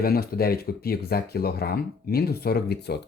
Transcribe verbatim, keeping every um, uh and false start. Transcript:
дев'яносто дев'ять копійок за кілограм, мінус сорок відсотків.